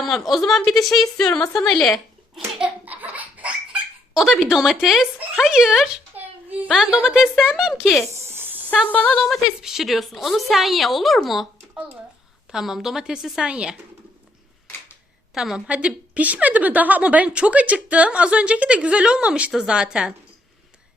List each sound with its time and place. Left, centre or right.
0.0 s a woman's voice: centre
1.2 s a woman's voice: left
2.8 s a sound: right
4.1 s a woman's voice: centre
6.1 s a sound: right
6.7 s a woman's voice: centre
8.3 s a sound: right
8.7 s a sound: left
9.6 s a woman's voice: centre
12.5 s speech: centre
13.4 s a woman's voice: centre
15.4 s a woman's voice: centre